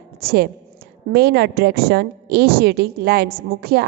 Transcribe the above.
છે. Main attraction, Asiatic Lions, મુખ્ય.